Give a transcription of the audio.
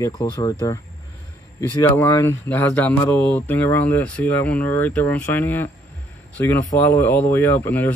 Get closer right there. You see that line that has that metal thing around it? See that one right there where I'm shining at? So you're gonna follow it all the way up, and then there's